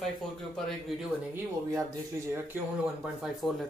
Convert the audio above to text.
4 के ऊपर एक वीडियो बनेगी, वो भी आप देख लीजिएगा क्यों हम लोग 1.54 लेते।